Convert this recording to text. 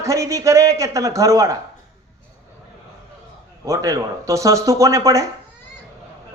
ખરીદી કરે કે તમે ઘરવાળા? હોટેલ વાળો. તો સસ્તું કોને પડે?